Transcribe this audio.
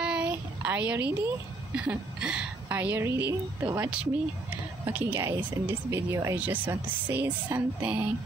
Are you ready? Are you ready to watch me? Okay guys, in this video I just want to say something.